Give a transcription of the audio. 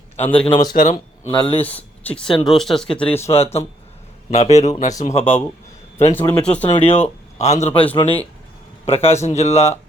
అందరికీ నమస్కారం. నల్లీస్ chicks and రోస్టర్స్కి తిరిగి స్వాగతం. నా పేరు నరసింహబాబు. ఫ్రెండ్స్, ఇప్పుడు మీరు చూస్తున్న వీడియో ఆంధ్రప్రదేశ్లోని ప్రకాశం జిల్లా.